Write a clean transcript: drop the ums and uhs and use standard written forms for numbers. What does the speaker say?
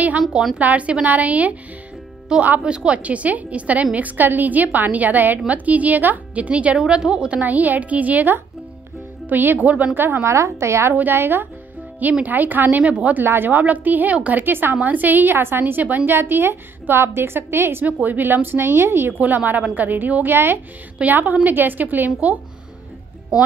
हम कॉर्नफ्लावर से बना रहे हैं। तो आप इसको अच्छे से इस तरह मिक्स कर लीजिए, पानी ज़्यादा ऐड मत कीजिएगा, जितनी ज़रूरत हो उतना ही ऐड कीजिएगा। तो ये घोल बनकर हमारा तैयार हो जाएगा। ये मिठाई खाने में बहुत लाजवाब लगती है और घर के सामान से ही आसानी से बन जाती है। तो आप देख सकते हैं इसमें कोई भी लम्स नहीं है। ये घोल हमारा बनकर रेडी हो गया है। तो यहाँ पर हमने गैस के फ्लेम को ऑन